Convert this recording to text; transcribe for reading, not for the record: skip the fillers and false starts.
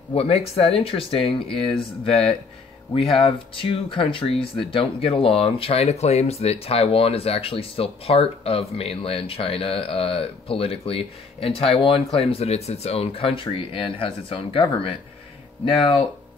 What makes that interesting is that we have two countries that don't get along. China claims that Taiwan is actually still part of mainland China politically, and Taiwan claims that it's its own country and has its own government. Now,